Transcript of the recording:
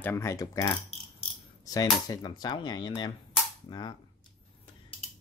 120k. Size này size tầm 6.000 nha anh em. Đó.